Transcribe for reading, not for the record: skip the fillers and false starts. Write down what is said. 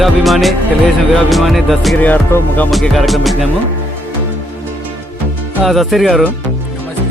వీరాభిమాని, తెలుగుదేశం వీరాభిమాని దస్తగిరి గారితో ముఖాముఖి కార్యక్రమం పెట్టినాము. దస్తగిరి గారు.